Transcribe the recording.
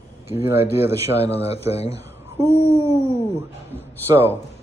Give you an idea of the shine on that thing. Whoo! So,